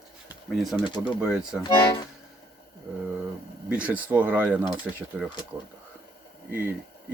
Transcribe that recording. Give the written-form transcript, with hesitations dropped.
Мені це не подобається. Більшинство грає на оцих чотирьох акордах. І